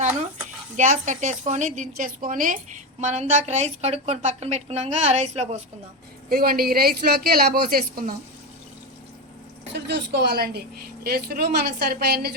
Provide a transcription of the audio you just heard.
Gas కట్టేసుకొని దించేసుకొని మనం దాకా rice కడుక్కొని పక్కన పెట్టుకున్నాక ఆ రైస్లో పోసుకుందాం. ఇదిగోండి, ఈ రైస్లోకి ఇలా పోసేసుకుందాం. ఎసురు చూసుకోవాలండి. ఎసురు మనం సరిపోయన్ని.